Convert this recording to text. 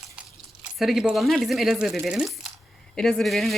Sarı gibi olanlar bizim Elazığ biberimiz. Elazığ biberin.